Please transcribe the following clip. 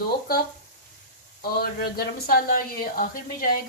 2 cup और गरम मसाला ये आखिर में जाएगा।